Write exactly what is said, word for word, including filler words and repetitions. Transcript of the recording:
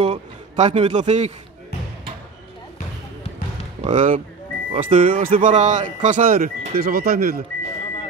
Tæknivillu á þig. Uh, varstu, varstu bara, hvað sagðirðu til þess að fá tæknivillu?